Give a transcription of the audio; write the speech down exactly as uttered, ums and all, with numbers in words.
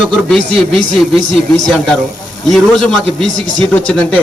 ఒక్కరు BC BC BC BC అంటారు. ఈ రోజు మాకు బీసీకి సీట్ వచ్చిందంటే.